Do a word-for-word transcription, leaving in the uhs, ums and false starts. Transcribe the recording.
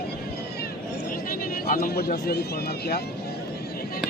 আট নম্বর jersey foreigner player.